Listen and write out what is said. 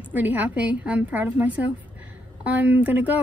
Really happy. I'm proud of myself. I'm gonna go.